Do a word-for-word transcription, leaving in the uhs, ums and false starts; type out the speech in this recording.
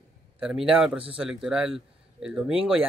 Terminado el proceso electoral el domingo y